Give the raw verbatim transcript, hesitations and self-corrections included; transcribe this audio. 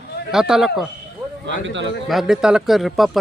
ಯಾವ ತಾಲೂಕು? ಮಾಗಡಿ ತಾಲೂಕು, ವಿರುಪಾಪುರ.